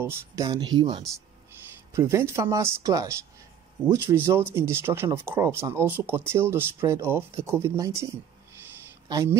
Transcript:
Than humans. Prevent farmers' clash, which result in destruction of crops and also curtail the spread of the COVID-19. I